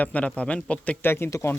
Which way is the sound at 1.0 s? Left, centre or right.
Left.